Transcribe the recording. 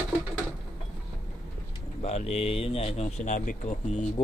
Bali, yun nga yung sinabi ko, munggo.